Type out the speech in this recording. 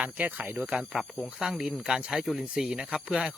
การแก้ไขโดยการปรับโครงสร้างดินการใช้จุลินทรีย์นะครับเพื่อให้